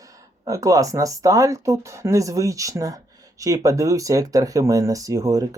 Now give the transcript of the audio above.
Класна сталь тут незвична. Ще й подивився, Ектор Хименес його.